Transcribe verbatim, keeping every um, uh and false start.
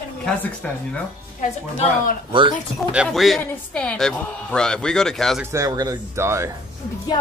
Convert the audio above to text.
Kazakhstan, you know? Kazakh- no, no. We're, let's go to if we, Afghanistan. If, bruh, if we go to Kazakhstan, we're gonna die. Yeah.